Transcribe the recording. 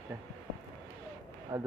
ಅದು.